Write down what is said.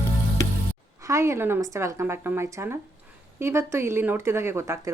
Hi, ಎಲ್ಲೋ ನಮಸ್ತೆ, welcome back to my channel. ಇವತ್ತು ಇಲ್ಲಿ ನೋಡ್ತಿದ್ದಾಗೆ ಗೊತ್ತಾಗ್ತಿರ್ಬೋದು.